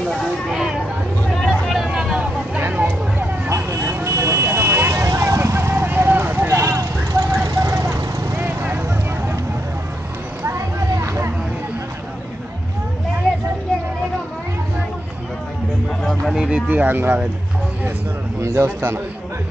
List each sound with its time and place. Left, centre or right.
0.5 s a sound: centre
1.3 s vehicle: centre
1.9 s vehicle: centre
3.4 s vehicle: right
4.5 s vehicle: right
5.9 s vehicle: right
7.1 s vehicle: right
8.4 s vehicle: right
10.4 s a sound: right
16.0 s music: centre
16.3 s music: centre
16.6 s music: right
18.4 s a man's voice: right